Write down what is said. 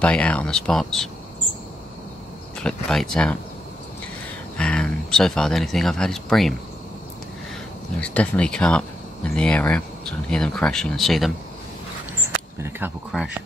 Bait out on the spots, flick the baits out, and so far the only thing I've had is bream. There's definitely carp in the area, so I can hear them crashing and see them. There's been a couple crash.